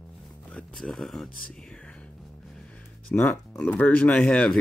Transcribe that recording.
But let's see here. It's not on the version I have